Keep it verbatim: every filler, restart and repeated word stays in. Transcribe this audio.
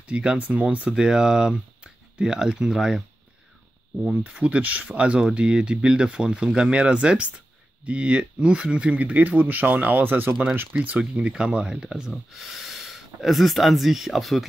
Die ganzen Monster der, der alten Reihe. Und Footage, also die, die Bilder von, von Gamera selbst, die nur für den Film gedreht wurden, schauen aus, als ob man ein Spielzeug gegen die Kamera hält. Also es ist an sich absolut.